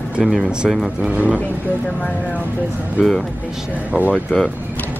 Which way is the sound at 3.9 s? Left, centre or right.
Right.